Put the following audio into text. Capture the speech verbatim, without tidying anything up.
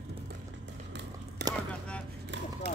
Sorry about that.